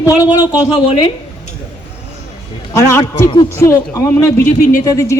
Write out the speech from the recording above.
বড় বড় কথা বলেন আর আর্থিক উৎস আমার মনে হয় বিজেপির নেতাদের।